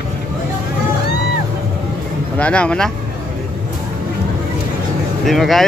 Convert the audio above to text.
Wala na, wala na. Di makaya.